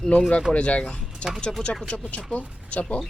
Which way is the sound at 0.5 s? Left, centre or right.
Left.